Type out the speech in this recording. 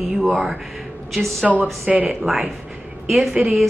You are just so upset at life. If it is